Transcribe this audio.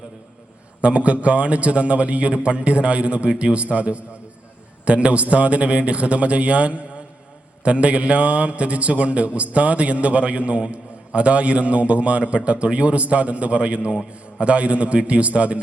നമുക്ക് കാണിച്ചു തന്ന വലിയൊരു പണ്ഡിതനായിരുന്നു PT ഉസ്താദ്. തന്റെ ഉസ്താദിന് വേണ്ടി ഖിദ്മ ചെയ്യാൻ തന്റെ എല്ലാം ത്യജിച്ചുകൊണ്ട് ഉസ്താദ് എന്ത് പറയുന്നു അതായിരുന്നു ബഹുമാനപ്പെട്ട തൊഴിയൂർ ഉസ്താദ് എന്ത് പറയുന്നു അതായിരുന്നു PT ഉസ്താദിന്റെ.